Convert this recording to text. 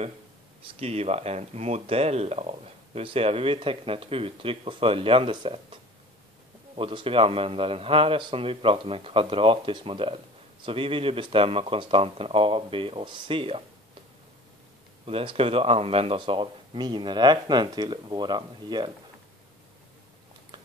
Skriva en modell av. Det vill säga vi vill teckna ett uttryck på följande sätt. Och då ska vi använda den här eftersom vi pratar om en kvadratisk modell. Så vi vill ju bestämma konstanten A, B och C. Och det ska vi då använda oss av miniräknaren till våran hjälp.